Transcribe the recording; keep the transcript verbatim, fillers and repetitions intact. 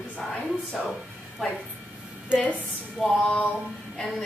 Design. So like this wall and